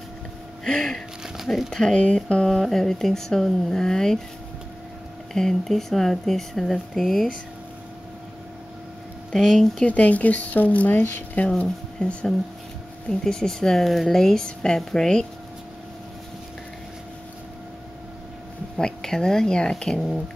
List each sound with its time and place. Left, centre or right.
0.7 s speech: centre
1.2 s crumpling: centre
1.7 s speech: centre
2.2 s a sound: centre
2.5 s speech: centre
5.3 s speech: centre
9.3 s speech: centre
9.8 s speech: left
11.4 s speech: centre
18.8 s speech: centre